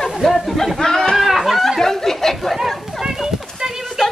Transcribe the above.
下に向け。